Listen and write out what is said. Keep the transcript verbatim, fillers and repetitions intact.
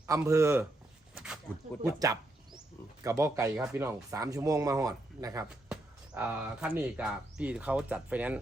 อำเภอ กุดจับ กับบ่อไก่ครับพี่น้องสามชั่วโมงมาฮอดนะครับ อ่าขั้นนี้กับพี่เขาจัดไฟแนนซ์